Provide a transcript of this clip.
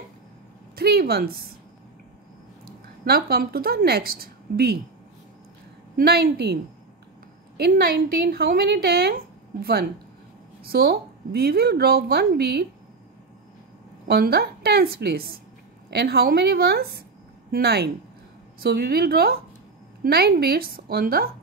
3 ones. Now come to the next B. 19. In 19, how many 10? 1. So we will draw 1 bead on the tens place. And how many ones? 9. So we will draw 9 beads on the